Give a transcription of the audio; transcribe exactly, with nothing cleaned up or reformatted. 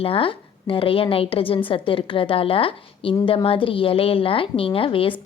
நிறைய நைட்ரஜன் சத்து இருக்கிறதால இந்த மாதிரி இலையில நீங்கள் வேஸ்ட்.